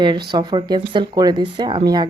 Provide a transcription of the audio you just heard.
সফর ক্যান্সেল করে দিছে। আমি।